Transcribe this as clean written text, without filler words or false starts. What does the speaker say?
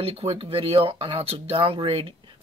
Really quick video on how to downgrade.